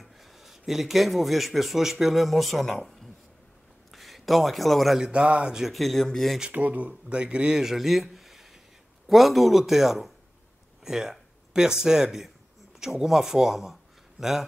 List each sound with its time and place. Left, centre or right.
0.0 s a man's voice: centre
4.9 s a man's voice: centre
5.5 s speech: centre
6.5 s speech: right
7.1 s a man's voice: right
7.6 s a sound: centre
9.0 s speech: centre
10.8 s a sound: centre
11.8 s speech: centre